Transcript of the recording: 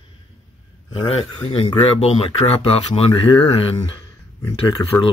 All right, I think I can grab all my crap out from under here and we can take her for a little